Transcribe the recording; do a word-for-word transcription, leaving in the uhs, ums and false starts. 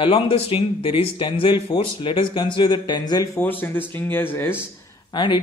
Along the string there is tensile force. Let us consider the tensile force in the string as S, and it